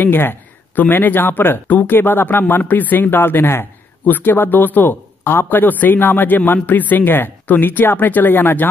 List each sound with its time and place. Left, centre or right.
0.0 s a man's voice: left